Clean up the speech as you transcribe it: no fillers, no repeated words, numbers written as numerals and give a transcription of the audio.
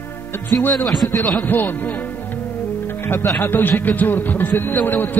انت والو حسيتي روحك fort، حبه حبه ويجيك tour تخلصي الأولى.